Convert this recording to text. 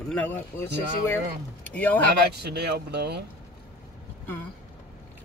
No, what should she wear? You don't have I like Chanel blue.